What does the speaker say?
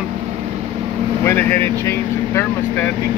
Went ahead and changed the thermostat.